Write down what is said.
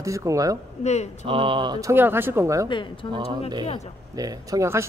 받으실 건가요? 네, 저는 청약 하실 건가요? 네, 저는 청약해야죠. 네, 청약 하시.